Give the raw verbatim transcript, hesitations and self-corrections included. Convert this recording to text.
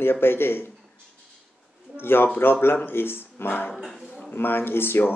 គ្នាពេកទេ។ Your problem is mine, mine is your.